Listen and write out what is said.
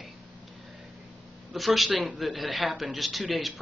The first thing that had happened just 2 days